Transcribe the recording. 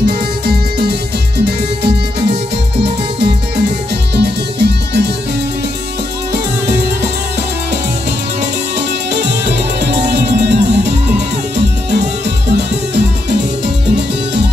(no speech)